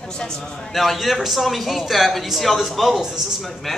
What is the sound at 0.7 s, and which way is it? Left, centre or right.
A man's voice, centre.